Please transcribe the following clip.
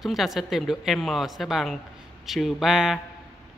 Chúng ta sẽ tìm được m sẽ bằng trừ 3.